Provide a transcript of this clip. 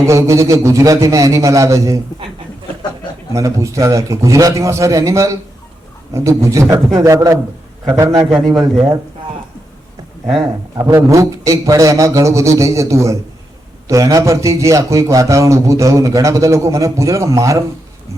લોકો એવું કહે છે કે ગુજરાતીમાં એનિમલ આવે છે. મને પૂછતા હતા કે ગુજરાતીમાં સર એનિમલ? મેં કીધું, ગુજરાતીમાં જ આપણા ખતરનાક એનિમલ છે યાર. હે, આપણો લુક એક પડે એમાં ઘણું બધું થઈ જતું હોય. તો એના પરથી જે આખું એક વાતાવરણ ઊભું થયું ને ઘણા બધા લોકો મને પૂછે કે માર.